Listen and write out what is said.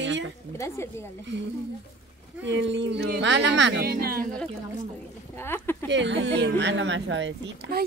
Gracias, dígale. Bien lindo. Mala mano. Qué lindo. Mano más suavecita.